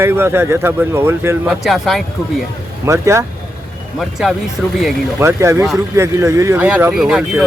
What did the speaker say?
આવ્યા છે જથ્થાબંધમાં હોલસેલમાં? 50-60 રૂપિયા. મરચા? મરચા 20 રૂપિયા કિલો. મરચા 20 રૂપિયા કિલો. જોઈ લ્યો મિત્રો, આપણે હોલસેલ.